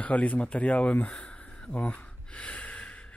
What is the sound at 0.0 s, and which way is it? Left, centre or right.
Speech, left.